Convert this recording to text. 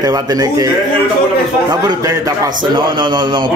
Usted va a tener que. No, pero usted está pasando. No, no, no, no.